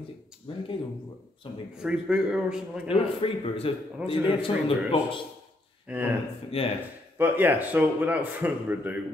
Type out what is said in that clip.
Renegade or something? Freebooter or something like that. They were Freebooters. I don't think they had something on the box. Yeah. Yeah. But yeah, so without further ado,